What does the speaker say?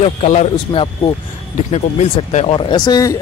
Of colour उसमें आपको दिखने को मिल सकता है। और ऐसे ही।